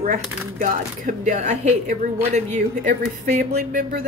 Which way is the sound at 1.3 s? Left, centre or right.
Right.